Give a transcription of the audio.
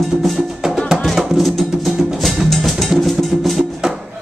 Not mine.